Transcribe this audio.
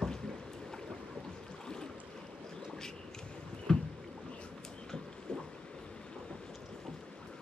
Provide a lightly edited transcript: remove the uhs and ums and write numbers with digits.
(no speech)